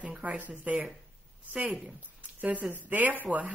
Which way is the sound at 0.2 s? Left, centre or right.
Right.